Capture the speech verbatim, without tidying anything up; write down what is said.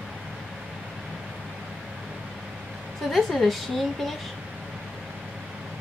So this is a sheen finish.